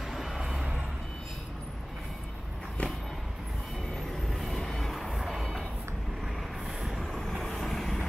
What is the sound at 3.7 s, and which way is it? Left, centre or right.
Vehicle, centre.